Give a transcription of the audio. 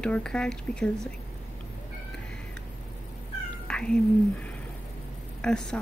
Door cracked because I'm a